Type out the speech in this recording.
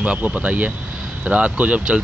आपको पता ही है, रात को जब चलते।